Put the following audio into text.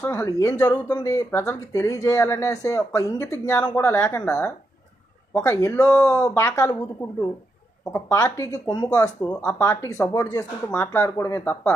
అసలు ఏం జరుగుతుంది ప్రజలకి తెలియజేయాలనేసి ఒక ఇంగిత జ్ఞానం కూడా లేకుండా ఒక ఎల్లో బాకాలు ఊదుకుంటూ ఒక పార్టీకి కొమ్ము కాస్తూ ఆ పార్టీకి సపోర్ట్ చేసుకుంటూ మాట్లాడుకోవడమే తప్ప.